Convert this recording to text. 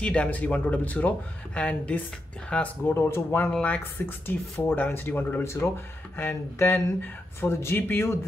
Dimensity 1200, and this has got also 1,64,000 Dimensity 1200. And then for the GPU,